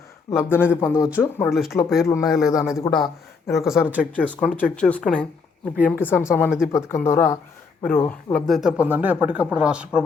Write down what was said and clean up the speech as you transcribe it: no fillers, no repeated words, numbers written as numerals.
లబ్ధి అనేది పొందవచ్చు. మరి లిస్టులో పేర్లు ఉన్నాయా లేదా అనేది కూడా మీరు ఒకసారి చెక్ చేసుకోండి. చెక్ చేసుకుని ఈ పిఎం కిసాన్ సమ్మాన్ నిధి పథకం ద్వారా మీరు లబ్ధి అయితే పొందండి. ఎప్పటికప్పుడు రాష్ట్ర ప్రభుత్వం.